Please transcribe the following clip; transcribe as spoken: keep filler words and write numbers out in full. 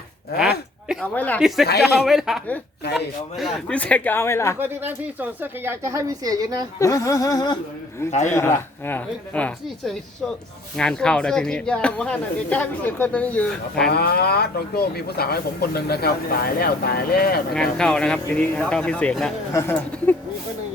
ฮะ เอาไหมล่ะ พี่เสกจะเอาไหมล่ะ ใคร เอาไหมล่ะ พี่เสกจะเอาไหมล่ะ คนที่นั่นที่ส่งเสื้อขยะจะให้วิเศษอยู่นะ ใครอีกล่ะ อ่าอ่า ที่ใส่โซ่ งานเข้าแล้วทีนี้ เสื้อแขนยาวว่าน่ะเดี๋ยวจะให้วิเศษคนนึงอยู่ ป้าดน้องโจ้มีผู้สาวให้ผมคนหนึ่งนะครับ ตายแล้วตายแล้วนะ งานเข้านะครับทีนี้งานเข้าพี่เสกแล้ว มีคนหนึ่ง